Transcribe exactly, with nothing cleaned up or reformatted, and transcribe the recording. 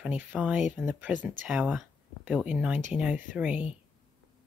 twenty-five and the present tower built in nineteen oh three.